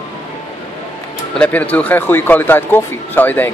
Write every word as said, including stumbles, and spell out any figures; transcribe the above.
Dan heb je natuurlijk geen goede kwaliteit koffie, zou je denken.